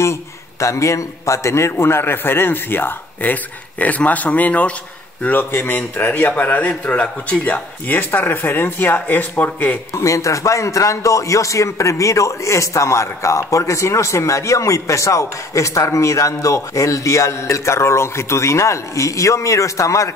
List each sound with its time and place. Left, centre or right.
0.0 s a man's voice: left
9.9 s a man's voice: left